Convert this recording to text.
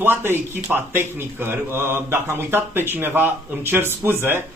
Toată echipa tehnică, dacă am uitat pe cineva, îmi cer scuze.